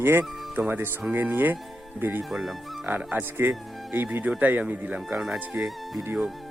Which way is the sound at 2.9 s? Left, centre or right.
Right.